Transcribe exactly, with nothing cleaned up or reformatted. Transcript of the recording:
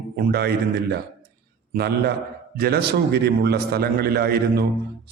ഉണ്ടായിരുന്നില്ല. നല്ല ജലസൗകര്യമുള്ള സ്ഥലങ്ങളിലായിരുന്നു.